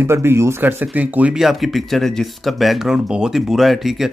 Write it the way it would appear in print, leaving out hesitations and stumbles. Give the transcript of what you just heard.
पर भी यूज कर सकते हैं। कोई भी आपकी पिक्चर है जिसका बैकग्राउंड बहुत ही बुरा है, ठीक है,